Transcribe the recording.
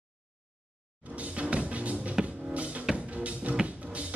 (no speech)